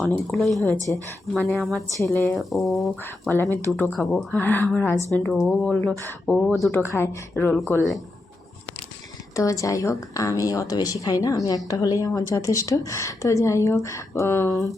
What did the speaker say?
অনেকগুলোই হয়েছে। মানে আমার ছেলে ও বলে আমি দুটো খাবো, আর আমার হাজব্যান্ড ও বললো ও দুটো খায় রোল করলে। তো যাই হোক, আমি অত বেশি খাই না, আমি একটা হলেই আমার যথেষ্ট। তো যাই হোক।